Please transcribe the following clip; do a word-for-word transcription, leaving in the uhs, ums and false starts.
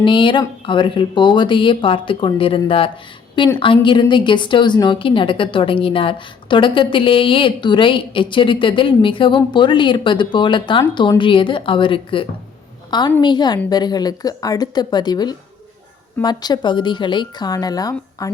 நேரம் அவர்கள் போவதையே பார்த்து கொண்டிருந்தார். பின் அங்கிருந்து கெஸ்ட் ஹவுஸ் நோக்கி நடக்கத் தொடங்கினார். தொடக்கத்திலேயே துரை எச்சரித்ததில் மிகவும் பொருள் இருப்பது போலத்தான் தோன்றியது அவருக்கு. ஆன்மீக அன்பர்களுக்கு அடுத்த பதிவில் மற்ற பகுதிகளை காணலாம்.